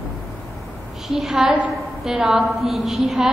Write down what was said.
She held तैनात थी। She held.